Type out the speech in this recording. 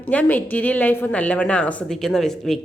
ഞാൻ material life നല്ലവണ്ണം ആസ്വദിക്കുന്ന വ്യക്തി.